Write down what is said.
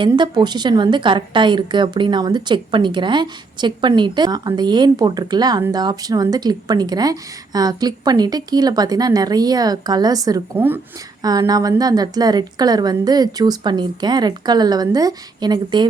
எந்த பொசிஷன் வந்து கரெக்டாக இருக்குது அப்படின்னு நான் வந்து செக் பண்ணிக்கிறேன். செக் பண்ணிவிட்டு அந்த ஏன் போட்டிருக்குல்ல, அந்த ஆப்ஷன் வந்து கிளிக் பண்ணிக்கிறேன். கிளிக் பண்ணிவிட்டு கீழே பார்த்தீங்கன்னா நிறைய கலர்ஸ் இருக்கும். நான் வந்து அந்த இடத்துல ரெட் கலர் வந்து சூஸ் பண்ணியிருக்கேன். ரெட் கலரில் வந்து எனக்கு தேவை.